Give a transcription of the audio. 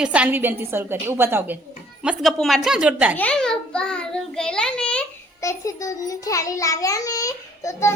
સાનવી બેનથી શરૂ કરીએ. ઊભા થાવ બેન, મસ્ત ગપ્પુ મારજો હો, જોરદાર. પપ્પા હારું ગયેલા ને, પછી દૂધની થેલી લાવ્યા ને તો.